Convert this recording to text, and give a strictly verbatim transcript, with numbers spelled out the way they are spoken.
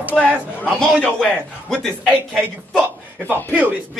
Flash, I'm on your ass with this A K, you fuck. If I peel this bitch.